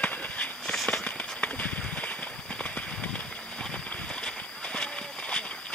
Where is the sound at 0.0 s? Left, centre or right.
Left.